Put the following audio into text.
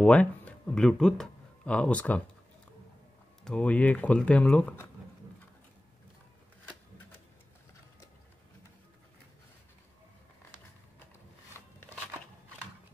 हुआ है ब्लूटूथ उसका। तो ये खोलते हैं हम लोग।